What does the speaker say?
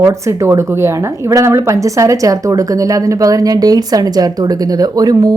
Oats ഇട്ട് കൊടുക്കുകയാണ്. ഇവിടെ നമ്മൾ പഞ്ചസാര ചേർത്ത് കൊടുക്കുന്നില്ല, അതിന് പകരം ഞാൻ ഡേറ്റ്സ് ആണ് ചേർത്ത് കൊടുക്കുന്നത്. ഒരു